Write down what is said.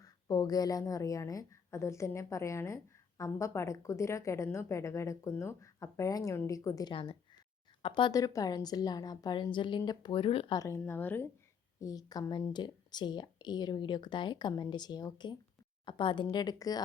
പോകുകയില്ല എന്ന് പറയാണ്. അതുപോലെ തന്നെ പറയാണ്, അമ്പ പടക്കുതിര കിടന്നു പെടപെടക്കുന്നു അപ്പോഴാ ഞൊണ്ടിക്കുതിരാന്ന്. അപ്പോൾ അതൊരു പഴഞ്ചൊല്ലാണ്. ആ പഴഞ്ചൊല്ലിന്റെ പൊരുൾ അറിയുന്നവർ ഈ കമൻറ്റ് ചെയ്യുക, ഈ ഒരു വീഡിയോക്ക് താഴെ കമൻറ്റ് ചെയ്യുക. ഓക്കെ. അപ്പോൾ അതിന്റെ ഇടയ്ക്ക്.